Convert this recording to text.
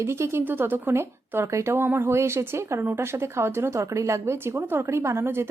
এদিকে কিন্তু ততক্ষণে তরকারিটাও আমার হয়ে এসেছে, কারণ ওটার সাথে খাওয়ার জন্য তরকারি লাগবে, যে কোনো তরকারি বানানো যেতে।